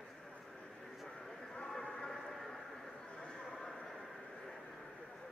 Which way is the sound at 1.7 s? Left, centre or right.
Centre.